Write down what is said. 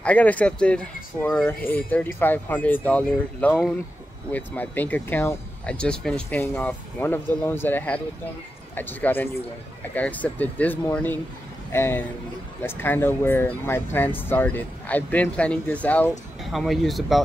I got accepted for a $3,500 loan with my bank account. I just finished paying off one of the loans that I had with them. I just got a new one. I got accepted this morning, and that's kind of where my plan started. I've been planning this out. I'm gonna use about